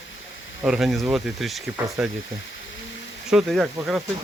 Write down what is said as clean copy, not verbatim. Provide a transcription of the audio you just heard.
Організувати і трішки посидіти. Що ти, як, по красоті?